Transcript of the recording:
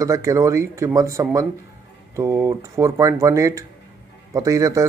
तथा कैलोरी के मध्य संबंध, तो 4.18 पता ही रहता है।